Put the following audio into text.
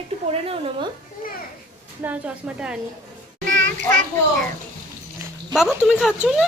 একটু পরে নাও না মা। না, চশমাটা আনি। বাবা, তুমি খাচ্ছ না?